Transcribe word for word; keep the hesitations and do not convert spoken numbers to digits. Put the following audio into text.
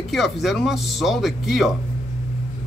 Aqui, ó, fizeram uma solda aqui, ó.